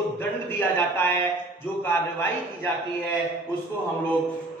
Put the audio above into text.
दंड दिया जाता है, जो कार्रवाई की जाती है, उसको हम लोग।